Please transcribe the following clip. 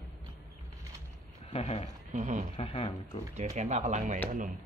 ฮ่าฮ่า ฮ่าฮ่ามันกู เจอแคนบ้าพลังใหม่พ่อหนุ่ม